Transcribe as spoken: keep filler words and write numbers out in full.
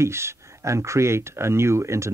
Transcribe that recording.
Peace and create a new international.